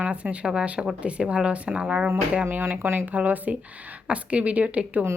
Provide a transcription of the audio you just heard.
আছেন সবাই? আশা করতেছি ভালো আছেন। আল্লাহর রহমতে আমি অনেক অনেক ভালো আছি। আজকের ভিডিওটা একটু।